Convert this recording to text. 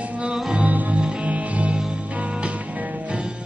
No.